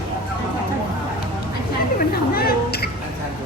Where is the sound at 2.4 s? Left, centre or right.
Left.